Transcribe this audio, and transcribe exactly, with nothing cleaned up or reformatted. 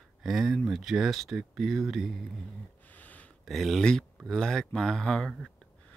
In majestic beauty, they leap like my heart.